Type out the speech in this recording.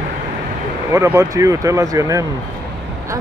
What about you? Tell us your name.